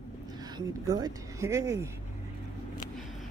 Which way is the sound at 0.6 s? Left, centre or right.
Centre.